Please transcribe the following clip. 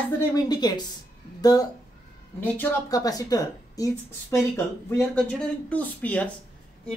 As the name indicates, the nature of capacitor is spherical. We are considering two spheres.